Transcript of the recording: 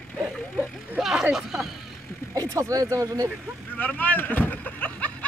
Alter. Ey, das war jetzt aber schon nicht. Нормально?